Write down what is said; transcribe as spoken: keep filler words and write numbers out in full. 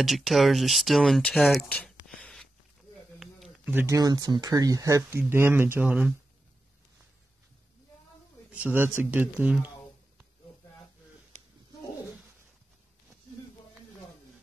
Magic towers are still intact. They're doing some pretty hefty damage on them. So that's a good thing.